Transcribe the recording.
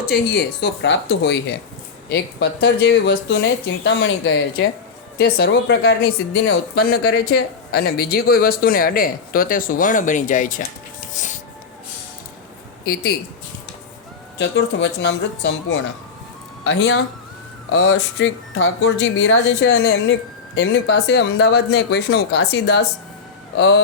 ચાહીએ સો પ્રાપ્ત હોય છે. એક પથ્થર જેવી વસ્તુને ચિંતામણી કહે છે. તે સર્વ પ્રકારની સિદ્ધિને ઉત્પન્ન કરે છે અને બીજી કોઈ વસ્તુને અડે તો તે સુવર્ણ બની જાય છે. ઇતિ ચતુર્થ વચનામૃત સંપૂર્ણ. અહીંયા શ્રી ઠાકોરજી બિરાજે છે અને એમની પાસે અમદાવાદના એક વૈષ્ણવ કાશીદાસ.